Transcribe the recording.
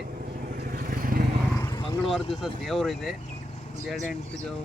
ಈ ಮಂಗಳವಾರ ದಿವಸ ದೇವರಿದೆ. ಒಂದು ಏಳೆಂಟು.